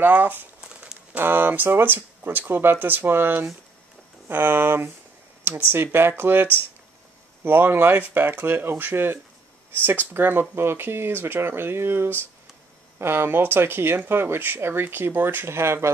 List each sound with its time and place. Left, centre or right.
0.0 s speech: right
0.6 s crumpling: centre
1.1 s speech: right